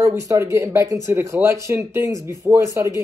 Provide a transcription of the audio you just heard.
We started getting back into the collection things before it started getting